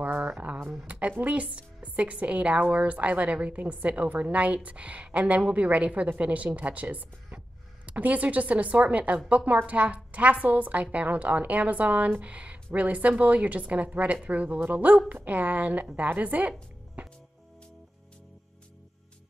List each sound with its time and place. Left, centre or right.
0.0 s a sound: right
0.8 s a woman's voice: right
17.0 s music: right